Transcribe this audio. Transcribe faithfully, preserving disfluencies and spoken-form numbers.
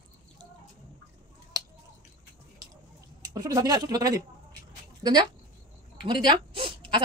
শুটকি ভাত নিয়ে শুটকি ভাত দিই। দেন মুড়ি দিয়া।